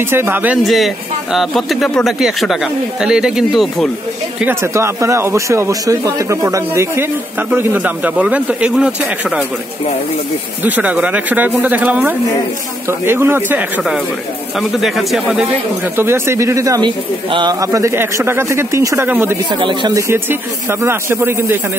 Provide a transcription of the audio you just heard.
পিছিয়ে ভাবেন যে প্রত্যেকটা প্রোডাক্টই 100 টাকা, তাহলে এটা কিন্তু ভুল, ঠিক আছে? তো আপনারা অবশ্যই অবশ্যই প্রত্যেকটা প্রোডাক্ট দেখে তারপরে কিন্তু দামটা বলবেন। তো এগুলো হচ্ছে 100 টাকা করে, 200 টাকা করে। আর 100 টাকা কোনটা দেখালাম আমরা? তো এগুলো হচ্ছে 100 টাকা করে। আমি একটু দেখাচ্ছি আপনাদেরকে। তো ভিউয়ার্স, এই ভিডিওটিতে আমি আপনাদেরকে 100 টাকা থেকে 300 টাকার মধ্যে বিছা কালেকশন দেখিয়েছি। তো আপনারা আসলে পরে কিন্তু এখানে।